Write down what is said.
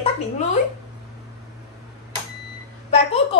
Tắt điện lưới. Và cuối cùng.